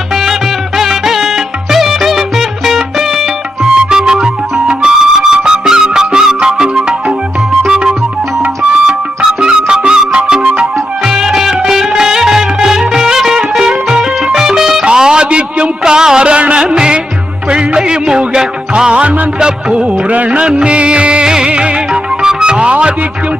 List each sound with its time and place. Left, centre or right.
0.8 s music: centre
9.4 s music: centre
14.8 s a sound: centre
17.5 s music: centre